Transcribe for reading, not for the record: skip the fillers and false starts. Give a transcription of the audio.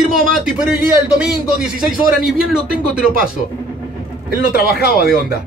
Firmó Mati, pero iría el domingo, 16 horas, ni bien lo tengo, te lo paso. Él no trabajaba de onda.